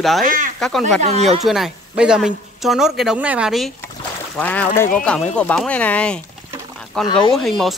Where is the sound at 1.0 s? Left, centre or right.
Right.